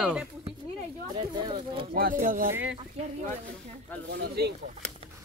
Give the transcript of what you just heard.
Mire, yo aquí 3, 4, 3, 4, 5.